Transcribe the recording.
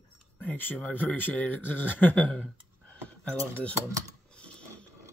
Thanks, Jim. I appreciate it. I love this one.